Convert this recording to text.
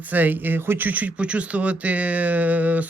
Цей, хоч чуть-чуть почувствувати.